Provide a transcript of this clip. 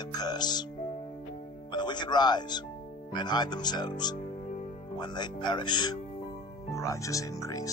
A curse. When the wicked rise, men hide themselves. But when they perish, the righteous increase.